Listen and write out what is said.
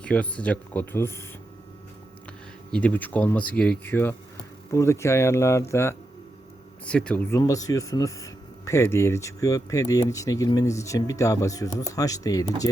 Sıcaklık 30. 7.5 olması gerekiyor. Buradaki ayarlarda sete uzun basıyorsunuz. P değeri çıkıyor. P değerinin içine girmeniz için bir daha basıyorsunuz. H değeri, C.